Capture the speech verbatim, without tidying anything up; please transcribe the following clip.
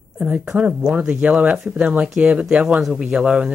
And I kind of wanted the yellow outfit, but then I'm like, yeah, but the other ones will be yellow and